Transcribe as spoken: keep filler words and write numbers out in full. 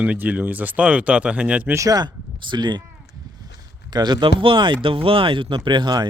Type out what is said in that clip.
Неділю і заставив тата ганять м'яча в селі. Каже: "Давай, давай, тут напрягай".